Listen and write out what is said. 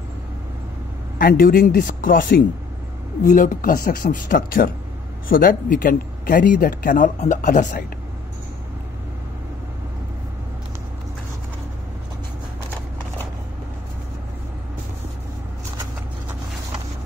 And during this crossing, we will have to construct some structure so that we can carry that canal on the other side.